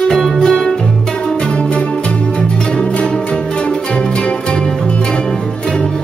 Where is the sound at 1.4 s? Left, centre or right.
Left.